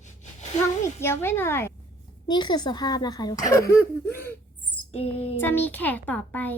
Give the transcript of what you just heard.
น้องหมีเกียวเป็นอะไร นี่คือสภาพนะคะทุกคน จะมีแขกต่อไป